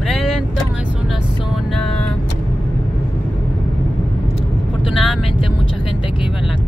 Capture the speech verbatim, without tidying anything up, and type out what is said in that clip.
Bradenton es una zona, afortunadamente mucha gente que vive en la